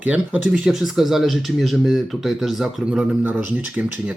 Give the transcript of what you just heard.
Oczywiście wszystko zależy, czy mierzymy tutaj też zaokrąglonym narożniczkiem, czy nie.